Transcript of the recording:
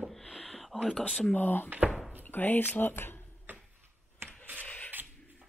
Oh, we've got some more graves, look.